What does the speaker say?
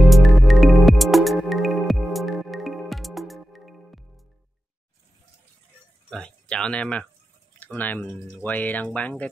Rồi, chào anh em ha. Hôm nay mình quay đang bán cái.